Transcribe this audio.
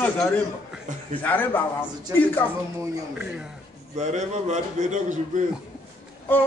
Zaremba. Zaremba vabika. Zaremba vati beta kuzvipedza.